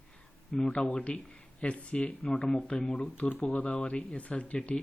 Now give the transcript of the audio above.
101, SA 133, Thurpu Godavari SSZT.